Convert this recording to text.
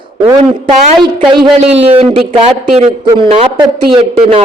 உன் தாய் கைகளில் ஏந்தி காத்திருக்கும் 48 நாள்.